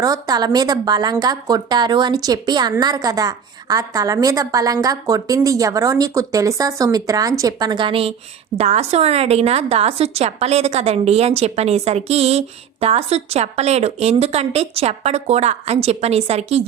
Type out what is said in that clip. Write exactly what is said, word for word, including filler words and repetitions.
తల మీద బలంగా కొట్టారు అని చెప్పి అన్నారు కదా, ఆ తల మీద బలంగా కొట్టింది ఎవరో నీకు తెలుసా సుమిత్ర అని చెప్పాను. కానీ దాసు అని అడిగినా దాసు చెప్పలేదు కదండి అని చెప్పనేసరికి, దాసు చెప్పలేడు, ఎందుకంటే చెప్పడు కూడా అని చెప్పనేసరికి.